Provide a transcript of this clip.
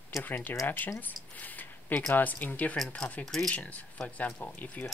different directions, because in different configurations, for example, if you